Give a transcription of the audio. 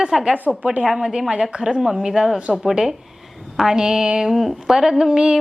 सगळ्यात सपोर्ट ह्यामध्ये माझ्या खरंच मम्मीचा सपोर्ट आहे. आणि परत मी.